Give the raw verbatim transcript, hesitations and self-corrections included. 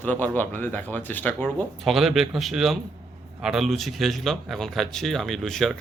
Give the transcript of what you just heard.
যতটা পারবো আপনাদের দেখাবার চেষ্টা করব। সকালে ব্রেকফাস্টে যাম আটার লুচি খেয়েছিলাম, এখন খাচ্ছি আমি লুচি আর।